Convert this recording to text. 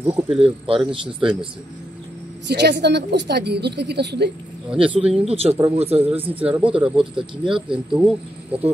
Выкупили по рыночной стоимости. Сейчас это на какой стадии? Идут какие-то суды? Нет, суды не идут. Сейчас проводится разъяснительная работа, работает акимиат, МТУ, который